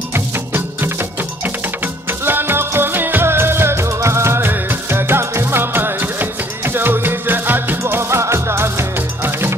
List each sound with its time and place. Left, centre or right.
0.1 s music: right
2.2 s music: right